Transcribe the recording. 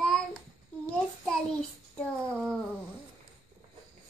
Y está listo.